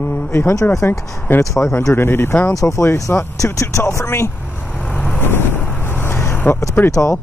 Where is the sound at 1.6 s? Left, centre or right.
Left.